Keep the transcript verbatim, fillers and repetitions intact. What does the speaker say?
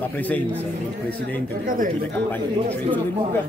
La presenza del Presidente della Regione Campania Vincenzo De Luca.